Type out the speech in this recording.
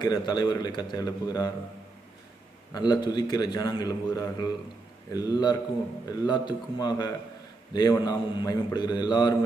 தலைவர்களை கர்த்தர் எழுப்புகிறார். நல்லா துதிக்கிற ஜனங்கள் எழும்புகிறார்கள். எல்லாத்துக்குமாக தேவ நாமம் மகிமைப்படுகிறது. எல்லாருமே.